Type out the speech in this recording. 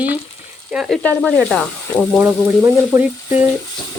ഇട്ടാലും മതി കേട്ടോ. മുളക് പൊടി മഞ്ഞൾപ്പൊടി ഇട്ട്.